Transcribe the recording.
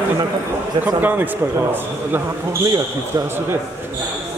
Und dann kommt gar nichts bei raus. Also hoch negativ, da hast du recht.